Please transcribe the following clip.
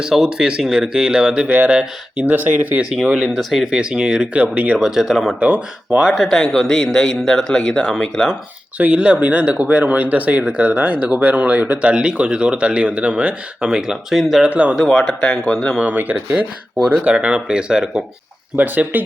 South ஃபேஸிங்கில் இருக்குது, இல்லை வந்து வேறு இந்த சைடு ஃபேஸிங்கோ இல்லை இந்த சைடு ஃபேஸிங்கோ இருக்குது அப்படிங்கிற பட்சத்தில் மட்டும் வாட்டர் டேங்க் வந்து இந்த இடத்துல இதை அமைக்கலாம். ஸோ இல்லை அப்படின்னா இந்த குபேரமூலை இந்த சைடு இருக்கிறதுனா இந்த குபேரமூலையை விட்டு தள்ளி கொஞ்சம் தூரம் தள்ளி வந்து நம்ம அமைக்கலாம். ஸோ இந்த இடத்துல வந்து வாட்டர் டேங்க் வந்து நம்ம அமைக்கிறதுக்கு ஒரு கரெக்டான பிளேஸாக இருக்கும். But septic